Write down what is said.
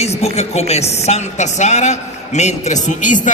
Facebook come Santa Sara, mentre su Instagram.